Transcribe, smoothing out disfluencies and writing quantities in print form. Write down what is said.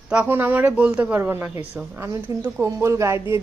তখন আমারে বলতে পারবো না কিছু। আমি কিন্তু কম্বল গায়ে দিয়ে।